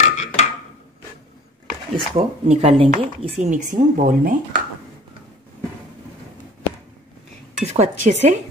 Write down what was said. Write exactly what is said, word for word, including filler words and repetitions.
इसको निकाल लेंगे इसी मिक्सिंग बाउल में। इसको अच्छे से।